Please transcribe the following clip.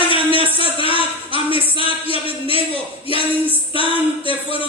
Tráiganme a Sadrac, a Mesac y a Abednego. Y al instante fueron.